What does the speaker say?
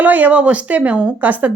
ఏవో వస్తే మేము కాస్త.